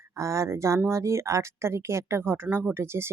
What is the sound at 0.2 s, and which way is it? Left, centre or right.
Speech, right.